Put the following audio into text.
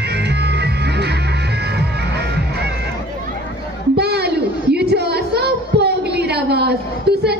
बालू, यु छो असो पोगली आवाज। तुसा।